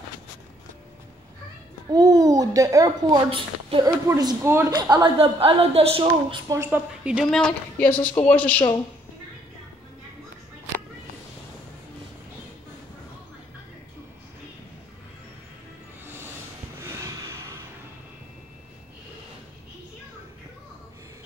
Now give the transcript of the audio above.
Ooh, the airport. The airport is good. I like that show, SpongeBob. You do, Malik? Yes, let's go watch the show.